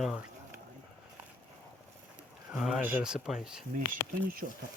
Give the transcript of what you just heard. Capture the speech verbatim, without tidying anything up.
А, вже висипаюся. Миші, то нічого, так.